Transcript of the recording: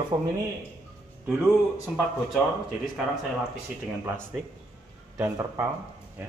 Styrofoam ini dulu sempat bocor, jadi sekarang saya lapisi dengan plastik dan terpal ya.